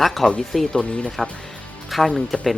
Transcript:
ลักษณ์ของ Yeezy ตัวนี้นะครับ ข้างหนึ่งจะเป็น